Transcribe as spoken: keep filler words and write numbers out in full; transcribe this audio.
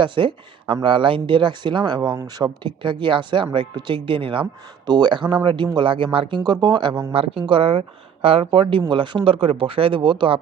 আছে, আমরা লাইন দিয়ে রাখছিলাম এবং সব ঠিকঠাকই আছে, আমরা একটু চেক দিয়ে নিলাম। তো এখন আমরা ডিমগুলো আগে মার্কিং করব এবং মার্কিং করার পর ডিমগুলো সুন্দর করে বসায় দেবো। তো।